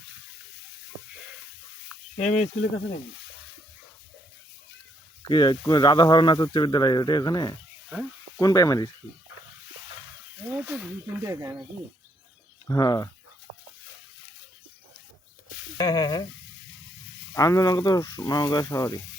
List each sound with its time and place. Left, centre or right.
2.1 s speech: left
5.3 s speech: centre
10.4 s speech: centre
12.6 s speech: centre
15.8 s speech: centre
17.3 s speech: centre